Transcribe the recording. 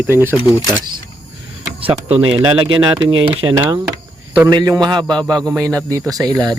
Kita nyo sa butas. Sakto na yan. Lalagyan natin ngayon siya ng tornilyong mahaba bago may nut dito sa ilalim.